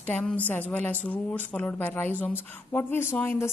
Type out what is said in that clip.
Stems as well as roots followed by rhizomes. What we saw in the